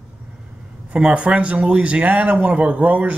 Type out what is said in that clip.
From our friends in Louisiana, one of our growers